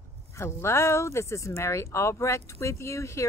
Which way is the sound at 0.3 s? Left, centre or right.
Left.